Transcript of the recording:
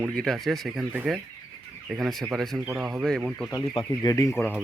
মুরগিটা আছে সেখান থেকে এখানে সেপারেশন করা হবে এবং টোটালি পাখি গ্রেডিং করা হবে।